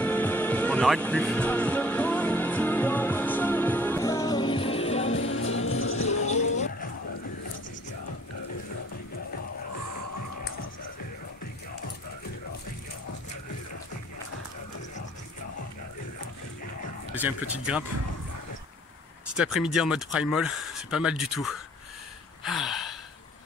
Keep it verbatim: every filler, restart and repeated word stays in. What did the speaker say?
On n'arrête plus. Deuxième petite grimpe. Petit après-midi en mode primal, c'est pas mal du tout. Ah.